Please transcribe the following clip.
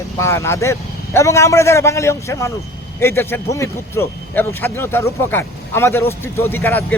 পা না দেয়। এবং আমরা যারা বাঙালি অংশের মানুষ, এই দেশের ভূমিপুত্র এবং স্বাধীনতার রূপকার, আমাদের অস্তিত্ব অধিকার আজকে।